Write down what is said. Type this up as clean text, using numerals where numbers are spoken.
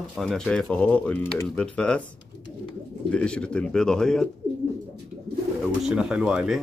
أنا شايف اهو البيض فقس، دي قشرة البيضة اهيت، وشنا حلو عليه.